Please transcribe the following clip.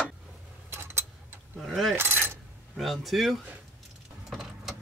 All right, round two.